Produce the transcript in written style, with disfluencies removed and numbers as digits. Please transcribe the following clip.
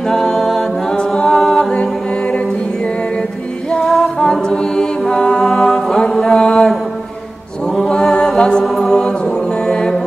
მოწყალე ღმერთი ერთია, ხან წვიმა, ხან ლარო, სულ ყველას მოძულე.